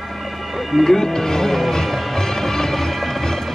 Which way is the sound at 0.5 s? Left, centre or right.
Centre.